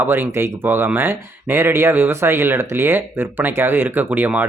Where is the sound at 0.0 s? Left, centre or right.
Right.